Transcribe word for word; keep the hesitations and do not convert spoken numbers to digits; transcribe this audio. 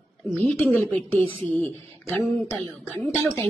మీటింగులు పెట్టేసి గంటలు గంటలు టైం.